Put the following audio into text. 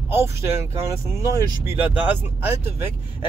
Aufstellen kann. Es sind neue Spieler da, sind alte weg. Er